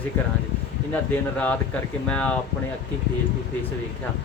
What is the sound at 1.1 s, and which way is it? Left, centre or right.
A man's voice, centre.